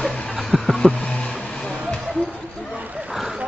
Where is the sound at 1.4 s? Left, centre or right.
Left.